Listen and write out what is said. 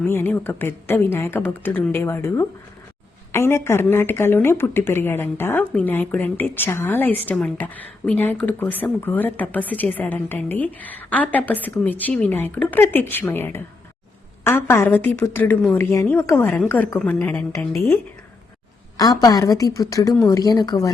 అని ఒక పెద్ద వినాయక భక్తుడు ఉండేవాడు. ఆయన కర్ణాటకలోనే పుట్టి పెరిగాడంట. వినాయకుడు అంటే చాలా ఇష్టమంట. వినాయకుడు కోసం ఘోర తపస్సు చేశాడంటండి. ఆ తపస్సుకు మెచ్చి వినాయకుడు ప్రత్యక్షమయ్యాడు. ఆ పార్వతీపుత్రుడు మోరియాని ఒక వరం కోరుకోమన్నాడంటండి. ఆ పార్వతీపుత్రుడు మోరియాని ఒక వరం.